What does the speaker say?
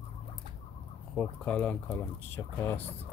خوب کلان کلان چیچکا است.